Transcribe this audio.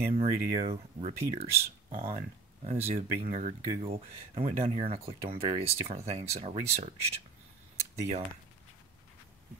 Ham radio repeaters on, I was either Bing or Google. I went down here and I clicked on various different things and I researched the